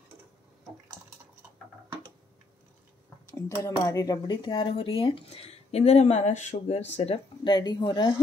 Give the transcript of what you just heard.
इधर हमारी रबड़ी तैयार हो रही है, इधर हमारा sugar syrup ready हो रहा है।